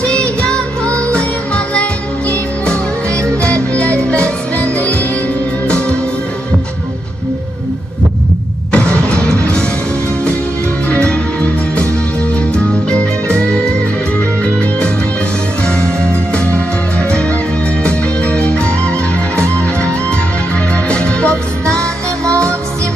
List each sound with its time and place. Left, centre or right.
0.0 s music: centre
8.7 s vehicle: centre
10.8 s music: centre
12.9 s music: centre
16.3 s music: centre